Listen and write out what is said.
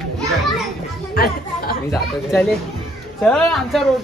मी जातो. चले चल आमचा रोड.